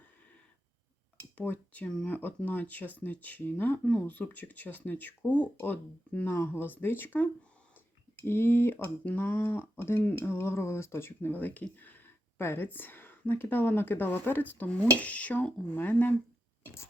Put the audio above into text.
Потім одна часничина, ну, зубчик часничку, одна гвоздичка і один лавровий листочок невеликий. Перець. Накидала перець, тому що у мене.